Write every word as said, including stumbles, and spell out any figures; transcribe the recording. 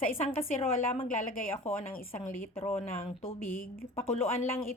Sa isang kasirola, maglalagay ako ng isang litro ng tubig. Pakuluan lang ito.